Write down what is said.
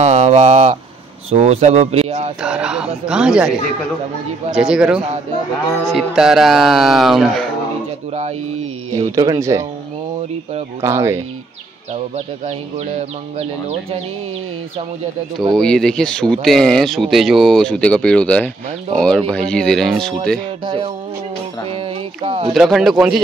सो सब प्रिया। सीताराम कहाँ जा रहे हो? जय जय करो सीताराम। ये उत्तराखंड से कहाँ गए? तो ये देखिए सूते हैं, सूते जो सूते का पेड़ होता है, और भाई जी दे रहे हैं सूते। उत्तराखंड कौन सी?